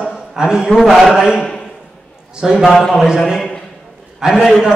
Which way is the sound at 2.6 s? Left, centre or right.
Centre.